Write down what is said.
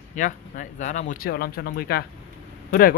Nhá. Đấy, giá là 1.550.000. Tôi để.